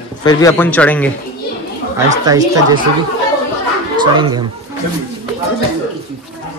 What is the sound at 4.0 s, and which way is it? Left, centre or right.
Speech, centre.